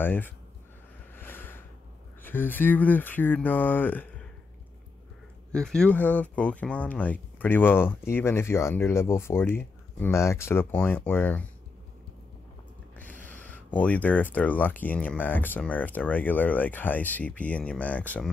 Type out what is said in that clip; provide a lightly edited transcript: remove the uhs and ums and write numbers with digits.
Because even if you're not, if you have Pokemon, like, pretty well, even if you're under level 40, max to the point where, well, either if they're lucky and you max them, or if they're regular, like, high CP and you max them.